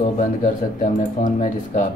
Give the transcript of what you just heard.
को बंद कर सकते हैं अपने फ़ोन में, जिसका।